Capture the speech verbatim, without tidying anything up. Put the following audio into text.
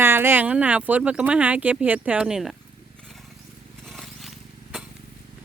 น้าแล้งหน้าฝนมันก็มาหาเก็บเห็ดแถวนี่ล่ะ